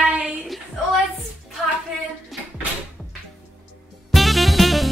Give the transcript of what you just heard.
What's poppin'?